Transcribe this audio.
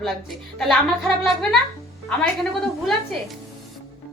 লাগছে, তাহলে আমার খারাপ লাগবে না? আমার এখানে কোথাও ভুল আছে?